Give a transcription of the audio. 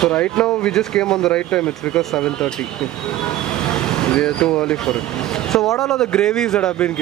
So right now we just came on the right time. It's because 7:30. We are too early for it. So what are the gravies that have been